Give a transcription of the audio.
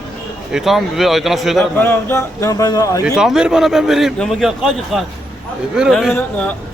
E tamam, ver Aydın'a söylerim ben. Para orada, ben E tamam, ver bana, ben vereyim. Demek ki kaç kaç. E ver abi.